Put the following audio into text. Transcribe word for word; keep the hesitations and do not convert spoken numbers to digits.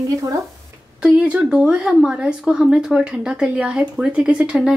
थोड़ा। तो ये जो डो है हमारा, इसको हमने थोड़ा ठंडा कर लिया है, पूरे तरीके से ठंडा।